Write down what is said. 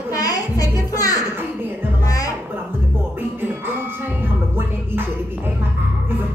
Okay, take your time. Okay. But I'm looking for a beat in the food chain. I'm the one that eats it. If he ain't my eye, he's a